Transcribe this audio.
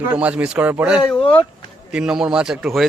দুটো মাছ মিস করার পরে 3 নম্বর মাছ একটু হয়ে।